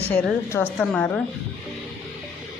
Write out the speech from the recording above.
చూస్తున్నారు.